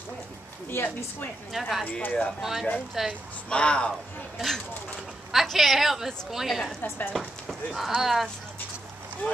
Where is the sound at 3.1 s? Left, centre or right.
Left.